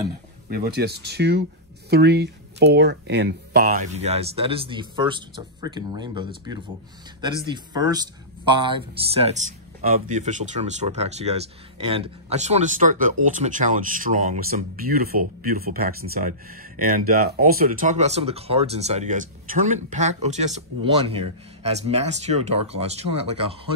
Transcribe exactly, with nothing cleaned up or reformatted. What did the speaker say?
We have O T S two, three, four, and five, you guys. That is the first, it's a freaking rainbow, that's beautiful. That is the first five sets of the official tournament store packs, you guys. And I just want to start the ultimate challenge strong with some beautiful, beautiful packs inside. And uh, also to talk about some of the cards inside, you guys. Tournament pack O T S one here has Masked Hero Dark Law. It's chilling at like a hundred.